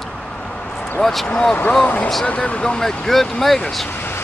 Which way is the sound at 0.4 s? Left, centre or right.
Left.